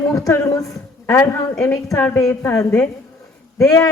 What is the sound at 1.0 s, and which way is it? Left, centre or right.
A woman's voice, left.